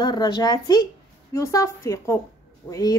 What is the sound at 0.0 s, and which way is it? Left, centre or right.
A woman's voice, centre.